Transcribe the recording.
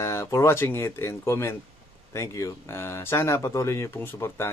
For watching it and comment. Thank you. Sana patuloy niyo pong suportahan.